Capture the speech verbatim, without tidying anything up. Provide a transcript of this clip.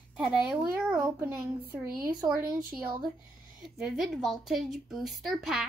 Today we are opening three Sword and Shield Vivid Voltage Booster Packs.